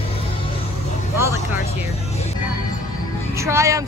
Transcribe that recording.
All the cars here. Triumph.